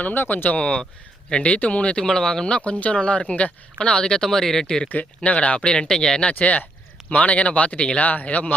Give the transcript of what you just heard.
வாங்கினோம்னா கொஞ்சம் 2 ஈத்து 3 ஈத்துக்கு மேலே வாங்கினோம்னா கொஞ்சம் நல்லா இருக்குங்க. ஆனால் அதுக்கேற்ற மாதிரி ரேட்டு இருக்குது. என்னங்கடா அப்படியே நின்ட்டீங்க, என்னாச்சு? மானகேன பார்த்துட்டீங்களா? ஏதோ.